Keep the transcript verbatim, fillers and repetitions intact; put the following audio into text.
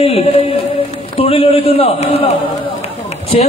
തൊഴിലെടുക്കുന്ന.